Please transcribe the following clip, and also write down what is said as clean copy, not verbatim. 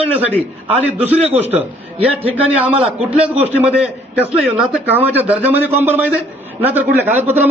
करण्यासाठी. आणि दुसरी गोष्ट, या ठिकाणी आम्हाला कुठल्याच गोष्टीमध्ये कसलंही ना तर कामाच्या दर्जामध्ये कॉम्प्रोमाइज आहे, ना तर कुठल्या कागदपत्रामध्ये.